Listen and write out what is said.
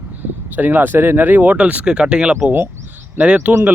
சரிங்களா? சரி, நிறைய ஹோட்டல்ஸ்க்கு கட்டிங்கெல்லாம் போகும். நிறைய தூண்கள்.